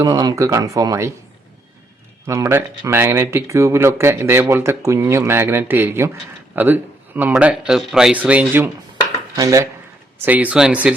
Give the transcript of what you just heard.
നമുക്ക് കൺഫേം ആയി. നമ്മുടെ മാഗ്നറ്റിക് ക്യൂബിലൊക്കെ ഇതേപോലത്തെ കുഞ്ഞ് മാഗ്നറ്റ് ആയിരിക്കും. അത് നമ്മുടെ പ്രൈസ് റേഞ്ചും അതിന്റെ സൈസും അനുസരിച്ച്.